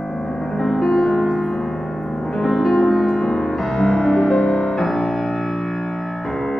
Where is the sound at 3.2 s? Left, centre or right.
Centre.